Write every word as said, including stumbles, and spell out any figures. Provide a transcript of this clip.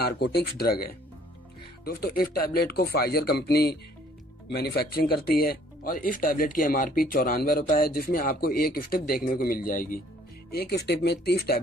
Narcotics drug है। दोस्तों, इस टैबलेट को Pfizer company manufacturing करती है और इस टैबलेट की एमआरपी चौरानवे रुपये है, जिसमें आपको एक स्ट्रिप देखने को मिल जाएगी। एक स्ट्रिप में तीस टैबलेट।